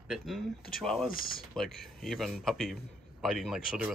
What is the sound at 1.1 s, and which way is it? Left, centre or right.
Speech, left.